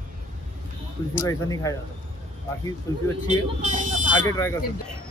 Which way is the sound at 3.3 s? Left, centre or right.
Right.